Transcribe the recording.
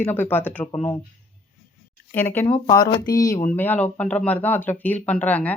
போய் பார்த்துட்டு இருக்கணும். எனக்கு என்னமோ பார்வதி உண்மையாக லவ் பண்ணுற மாதிரி தான் அதில் ஃபீல் பண்ணுறாங்க.